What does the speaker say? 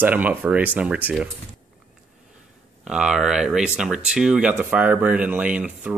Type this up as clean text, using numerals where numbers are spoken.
Set him up for race number 2. All right, race number 2, we got the Firebird in lane 3.